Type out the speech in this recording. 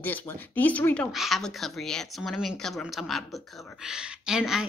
This one. These three don't have a cover yet. So when I mean cover, I'm talking about a book cover. And I